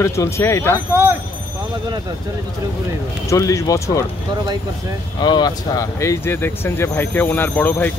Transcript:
চলছে এটা 40 বছর। বড় ভাই করছে। ও আচ্ছা, এই যে দেখছেন যে ভাইকে ওনার বড় ভাই।